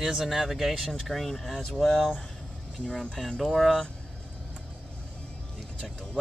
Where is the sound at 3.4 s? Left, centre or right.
Centre.